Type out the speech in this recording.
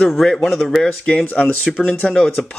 One of the rarest games on the Super Nintendo. It's a